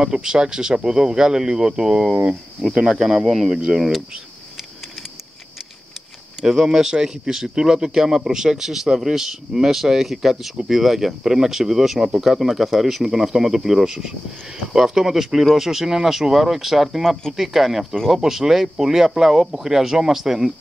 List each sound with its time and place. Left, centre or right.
0.0 s speech: centre
6.4 s speech: centre